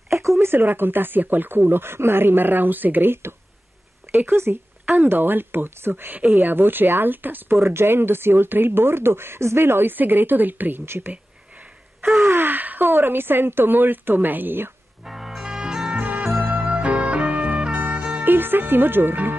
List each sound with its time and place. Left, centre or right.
0.4 s speech: right
6.1 s speech: right
7.6 s speech: right
12.4 s speech: right
15.0 s music: centre
16.0 s music: right
18.2 s speech: right